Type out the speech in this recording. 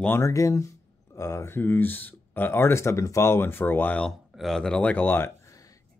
Lonergan, who's an artist I've been following for a while that I like a lot.